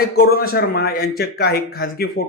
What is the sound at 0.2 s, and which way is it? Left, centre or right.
A man's voice, left.